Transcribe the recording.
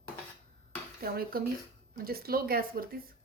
त्यामुळे कमी म्हणजे स्लो गॅसवरतीच.